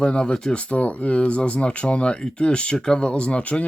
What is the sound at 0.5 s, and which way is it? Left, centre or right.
Speech, left.